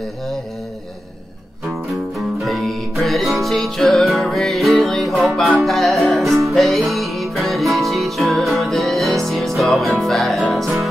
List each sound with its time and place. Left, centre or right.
2.1 s music: centre